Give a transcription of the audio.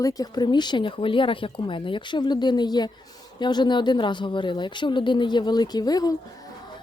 Великих приміщеннях, вольєрах, як у мене. Якщо в людини є, я вже не один раз говорила, якщо в людини є великий вигул,